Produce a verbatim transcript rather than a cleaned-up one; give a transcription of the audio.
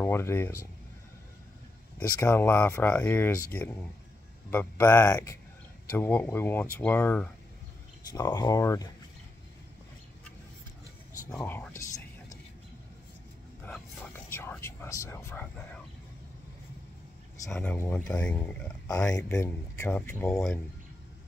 What it is. This kind of life right here is getting back to what we once were. It's not hard. It's not hard to see it. But I'm fucking charging myself right now. 'Cause I know one thing, I ain't been comfortable in.